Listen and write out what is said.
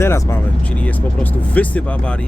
Teraz mamy, czyli jest po prostu wysyp awarii.